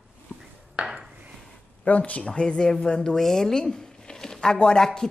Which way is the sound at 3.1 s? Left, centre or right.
Centre.